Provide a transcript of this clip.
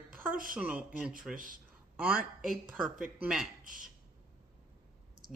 Personal interests aren't a perfect match.